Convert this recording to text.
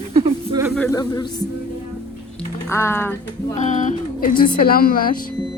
Böyle alıyoruz. Aa. Ece selam ver.